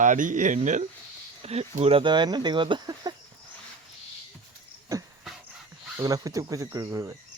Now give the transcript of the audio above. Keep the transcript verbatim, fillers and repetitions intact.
গাড়ি হ্যান্ডেল ঘোরাতে পারে না ঠিক মতো, ওগুলা ফুচুক ফুচুক করে ঘুরবে।